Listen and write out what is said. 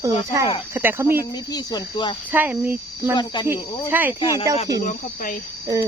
เออ ใช่ แต่เขามี มันมีที่ส่วนตัว ใช่ มีมัน ชวนกันที่ อยู่โอ้ย ใช่ ที่เจ้าถิ่น รวมเข้าไป เออ